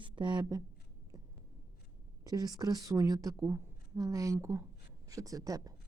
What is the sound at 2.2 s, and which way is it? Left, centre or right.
Speech, centre.